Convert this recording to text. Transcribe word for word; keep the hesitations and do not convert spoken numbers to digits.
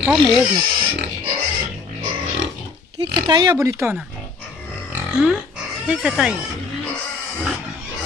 Tá mesmo. O que que você tá aí, ô bonitona? Hum? O que que você tá aí?